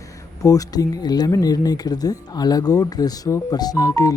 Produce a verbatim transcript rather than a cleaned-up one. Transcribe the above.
Posting எல்லாமே நிர்ணயிக்கிறது அழகோ, ட்ரெஸ்ஸோ, பர்சனாலிட்டியோ.